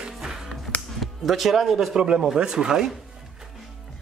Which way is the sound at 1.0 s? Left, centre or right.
Centre.